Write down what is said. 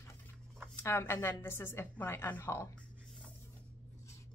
And then this is if when I unhaul.